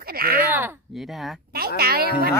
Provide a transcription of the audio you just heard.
Vậy đó hả? Đấy trời.